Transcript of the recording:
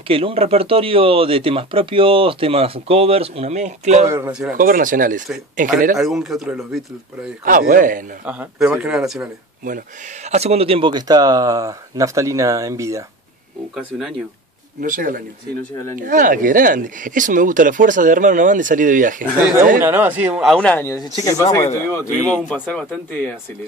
Que un repertorio de temas propios, temas covers, una mezcla. Cover nacionales. Cover nacionales. Sí. ¿En general? Algún que otro de los Beatles por ahí Ah, bueno. Ajá. Pero más que nada nacionales. Bueno. ¿Hace cuánto tiempo que está Naftalina en vida? Casi un año. No llega al año. Sí, no llega al año. Ah, qué grande. Eso me gusta, la fuerza de armar una banda y salir de viaje. Sí, de una, ¿no? Así, a un año. Dice, chicas, vamos Sí, pasa que tuvimos un pasar bastante acelerado.